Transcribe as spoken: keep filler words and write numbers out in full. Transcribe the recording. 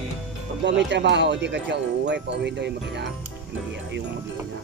Pag daw may trabaho, hindi ka siya uuwi. Pauwi daw yung mag-ina. Yung mag- yung mag-iina.